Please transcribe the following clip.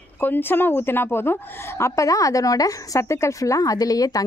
கொஞ்சமாக ஊற்றினா போதும். அப்போ தான் அதனோட சத்துக்கள் ஃபுல்லாக அதிலேயே தங்கி.